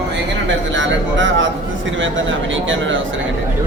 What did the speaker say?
എങ്ങനെയുണ്ടായിരുന്നു ലാലേട്ടന്റെ ആദ്യത്തെ സിനിമയിൽ തന്നെ അഭിനയിക്കാനൊരു അവസരം കിട്ടി?